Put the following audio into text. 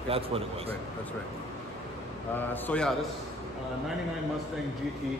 That's what it was. Right, that's right. So yeah, this 99 Mustang GT.